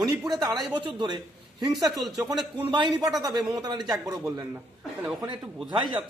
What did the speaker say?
মণিপুরে তো 2.5 বছর ধরে হিংসা চলছে, ওখানে কোন বাহিনী পাঠাতে হবে মমতা ব্যানার্জি একবারও বললেন না। মানে ওখানে একটু বোঝাই যাচ্ছে।